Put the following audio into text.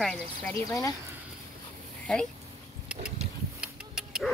Try this. Ready, Luna? Ready?